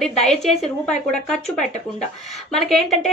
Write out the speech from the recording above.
దయచేసి రూపాయి కూడా ఖర్చు పెట్టకుండా మనకేంటంటే.